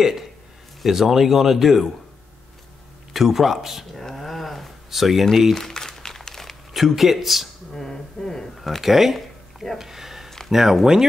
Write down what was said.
Kit is only going to do 2 props. Yeah. So you need 2 kits. Okay? Yep. Now, when you're